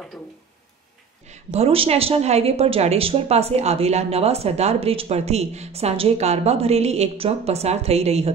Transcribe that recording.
Bharuch national highway પર ઝાડેશ્વર પાસે આવેલા નવા સરદાર બ્રિજ પરથી સાંજે કારબા ભરેલી એક ટ્રક પસાર થઈ રહી હતી.